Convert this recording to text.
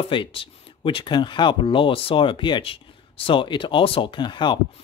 Sulfate, which can help lower soil pH, so it also can help